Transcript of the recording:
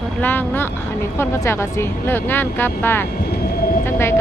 รถล่างเนาะอันนี้คนก็จะก็สิเลิกงานกลับบ้าน จังใด.